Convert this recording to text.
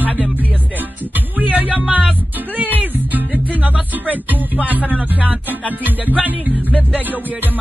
Them place there. Wear your mask, please. The thing I got spread too fast and I can't take that thing there. Granny, me beg you wear the mask.